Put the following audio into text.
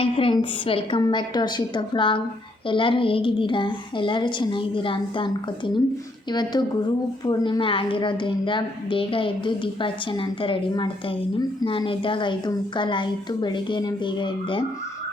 Hi friends, welcome back to Harshita vlog. ಎಲ್ಲರೂ ಹೇಗಿದ್ದೀರಾ? ಎಲ್ಲರೂ ಚೆನ್ನಾಗಿದ್ದೀರಾ ಅಂತ ಅನ್ಕೋತೀನಿ. ಇವತ್ತು ಗುರು ಪೂರ್ಣಿಮೆ ಆಗಿರೋದ್ರಿಂದ ಬೇಗ ಎದ್ದು ದೀಪ ಹಚ್ಚೋಣ ಅಂತ ರೆಡಿ ಮಾಡ್ತಾಯಿದ್ದೀನಿ. ನಾನು ಎದ್ದಾಗ 5:45 ಆಗಿತ್ತು. ಬೆಳಿಗ್ಗೆನೇ ಬೇಗ ಎದ್ದೆ.